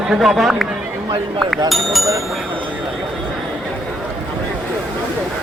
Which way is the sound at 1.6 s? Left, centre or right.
Centre.